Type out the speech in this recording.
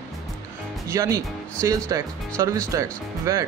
यानी sales tax, service tax, VAT.